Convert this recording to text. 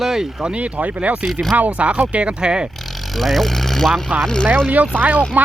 เลย ตอนนี้ถอยไปแล้ว 45 องศาเข้าเกกันแท แล้ววางผานแล้วเลี้ยวซ้ายออกมา